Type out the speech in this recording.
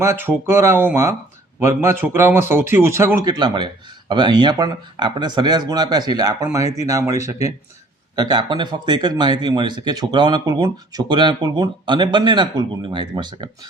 છોકરાઓમાં સૌથી ઓછા ગુણ કેટલા મળ્યા? હવે અહીંયા પણ આપણે સરેરાશ ગુણ આપ્યા છે, એટલે આ પણ માહિતી ના મળી શકે, કારણ કે આપણને ફક્ત એક જ માહિતી મળી શકે, છોકરાઓના કુલ ગુણ, છોકરીઓના કુલ ગુણ અને બંનેના કુલ ગુણની માહિતી મળી શકે.